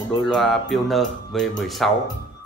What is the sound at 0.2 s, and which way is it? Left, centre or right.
Speech, centre.